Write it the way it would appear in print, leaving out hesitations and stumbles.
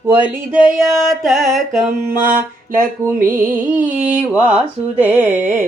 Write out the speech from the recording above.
ಒಲಿದಯಾತಕಮ್ಮ ಲಕುಮೀ Vasudeva.